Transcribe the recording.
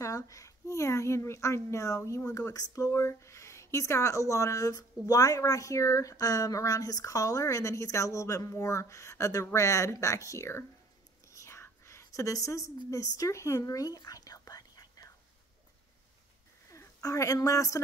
Yeah, Henry, I know. You want to go explore? He's got a lot of white right here around his collar, and then he's got a little bit more of the red back here. Yeah. So this is Mr. Henry. I know, buddy, I know. All right, and last but